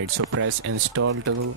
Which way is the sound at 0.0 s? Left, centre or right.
Right.